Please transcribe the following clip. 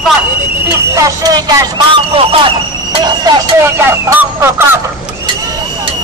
Tisztességes bankokat! Tisztességes bankokat!